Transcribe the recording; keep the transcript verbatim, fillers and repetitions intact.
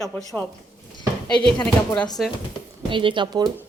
কাপড় সব। এই যে এখানে কাপড় আছে, এই যে কাপড়।